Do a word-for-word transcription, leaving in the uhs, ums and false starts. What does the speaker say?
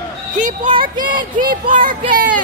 Keep working, keep working.